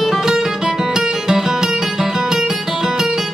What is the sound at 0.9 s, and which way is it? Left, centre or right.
Music, centre.